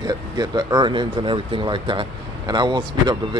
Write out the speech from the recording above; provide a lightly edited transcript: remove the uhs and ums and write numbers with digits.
Get the earnings and everything like that. And I won't speed up the video.